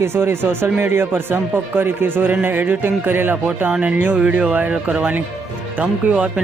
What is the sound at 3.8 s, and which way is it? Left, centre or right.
Speech, right.